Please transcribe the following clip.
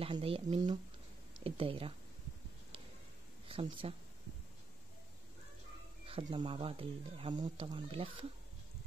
هنضيق منه الدايرة. 5، خدنا مع بعض العمود طبعا بلفة.